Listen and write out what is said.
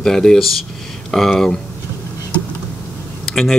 That is an